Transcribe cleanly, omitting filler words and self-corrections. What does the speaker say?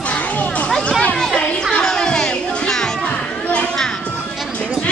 แจ่มใส แห่ผู้ชาย อ่ะแค่นี้ลูก